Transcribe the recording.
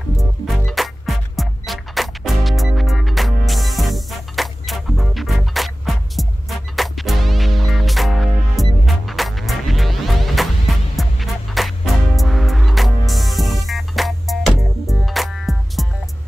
(no speech)